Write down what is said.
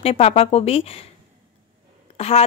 अपने पापा को भी हाथ।